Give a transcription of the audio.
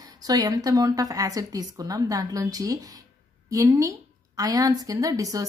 So ఎంత amount of acid తీసుకున్నాం, దాంట్లోంచి ఎన్ని అయాన్స్ కింద.